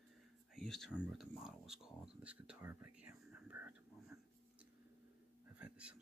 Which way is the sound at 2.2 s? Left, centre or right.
Centre.